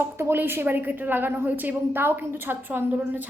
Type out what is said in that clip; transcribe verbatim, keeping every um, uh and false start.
শক্ত বলেই সেই ব্যারিকেডটা লাগানো হয়েছে এবং তাও কিন্তু ছাত্র আন্দোলনে।